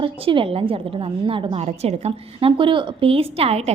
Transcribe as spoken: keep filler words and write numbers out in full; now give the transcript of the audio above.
കുറച്ച് വെള്ളം ചേർത്തിട്ട് നന്നായിട്ടൊന്ന് അരച്ചെടുക്കാം. നമുക്കൊരു പേസ്റ്റായിട്ട്.